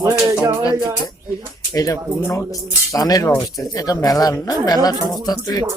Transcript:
সংক্রান্তিতে এটা পূর্ণ স্নানের ব্যবস্থা, এটা মেলার না, মেলা সংস্থা থেকে।